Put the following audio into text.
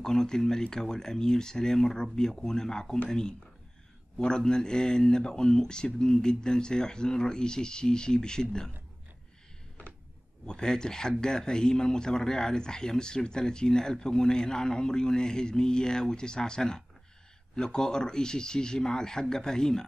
قناة الملكة والأمير، سلام الرب يكون معكم، أمين. وردنا الآن نبأ مؤسف جدا سيحزن الرئيس السيسي بشدة. وفاة الحاجة فهيمة المتبرعة لتحيا مصر ب30,000 جنيه عن عمر يناهز 109 سنة. لقاء الرئيس السيسي مع الحاجة فهيمة.